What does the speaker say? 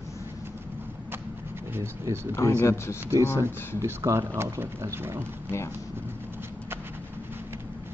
Is a I get to decent discard outlet as well. Yeah.